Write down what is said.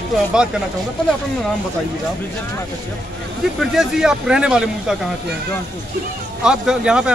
बात करना चाहूँगा, पहले अपना नाम बताइएगा। जी ब्रजेश जी, आप रहने वाले मूलतः कहाँ के हैं? जौनपुर। आप यहाँ पे।